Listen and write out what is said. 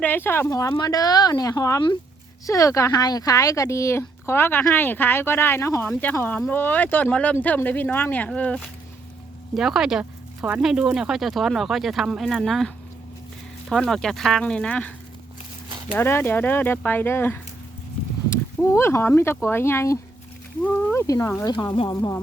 ได้ชอบหอมมาเด้อเนี่ยหอมซื้อก็ให้ขายก็ดี ขอก็ให้ขายก็ได้นะหอมจะหอมโอ้ยต้นมาเริ่มเทิมเลยพี่น้องเนี่ยเออ เดี๋ยวค่อยจะถอนให้ดูเนี่ยค่อยจะถอนออกค่อยจะทำไอ้นั่นนะ ถอนออกจากทางนี่นะ เดี๋ยวเด้อเดี๋ยวเด้อเดี๋ยวไปเด้อ อุ้ยหอมมีแตะกอยไง อุ้ยพี่น้องเอ้ยหอมหอมหอม